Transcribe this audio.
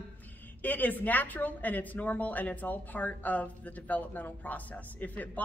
It is natural and it's normal and it's all part of the developmental process. If it